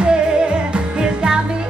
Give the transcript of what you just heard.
Yeah, he's got me.